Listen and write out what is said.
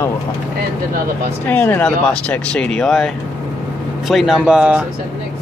Oh well. And another Bustech. And another Bustech CDI. Fleet number.